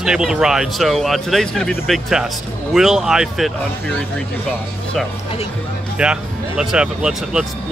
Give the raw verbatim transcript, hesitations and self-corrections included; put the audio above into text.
Able to ride, so uh, today's gonna be the big test. Will I fit on Fury three two five? So I think you will. Yeah, let's have it. Let's let's.